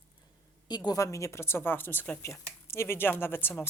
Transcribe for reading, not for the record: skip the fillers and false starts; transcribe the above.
I głowa mi nie pracowała w tym sklepie. Nie wiedziałam nawet, co mam.